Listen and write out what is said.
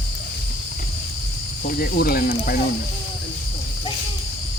พวกยายอุ่นอะไรนั่นไปนู่นน่ะ